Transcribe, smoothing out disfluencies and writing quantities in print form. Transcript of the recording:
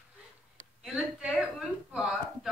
Il était une fois.